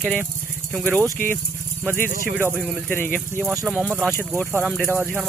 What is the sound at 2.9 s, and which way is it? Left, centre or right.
Speech, left.